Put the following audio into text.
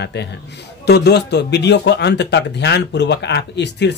हैं। तो दोस्तों, वीडियो को अंत तक ध्यान पूर्वक आप स्थिर।